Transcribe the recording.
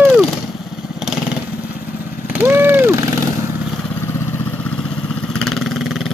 Woo!